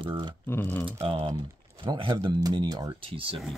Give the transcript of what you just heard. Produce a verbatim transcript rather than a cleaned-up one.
Mm-hmm. Um, I don't have the mini art T seventy.